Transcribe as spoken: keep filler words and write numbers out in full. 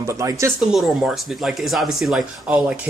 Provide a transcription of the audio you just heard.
But like just the little remarks, like it's obviously like, oh, like.